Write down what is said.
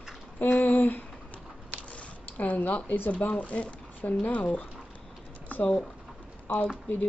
And that is about it for now. So I'll be doing.